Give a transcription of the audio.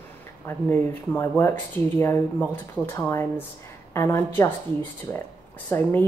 I've moved my work studio multiple times, and I'm just used to it. So me